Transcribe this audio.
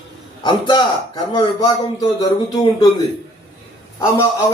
అంతా కర్మ విపాకంతో జరుగుతూ ఉంటుంది.